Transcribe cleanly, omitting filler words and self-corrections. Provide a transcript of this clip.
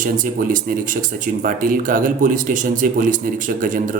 स्टेशनचे पोलीस निरीक्षक सचिन पाटील, कागल पोलीस स्टेशनचे पोलीस निरीक्षक गजेंद्र.